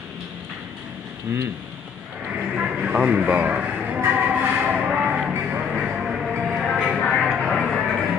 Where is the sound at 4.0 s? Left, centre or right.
Right.